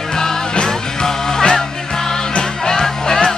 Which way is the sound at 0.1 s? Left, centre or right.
Left.